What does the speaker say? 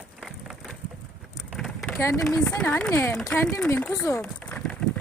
Kendin binsene annem. Kendin bin kuzum.